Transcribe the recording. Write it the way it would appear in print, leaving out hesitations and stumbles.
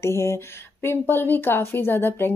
हैं, पिंपल भी काफ़ी ज़्यादा।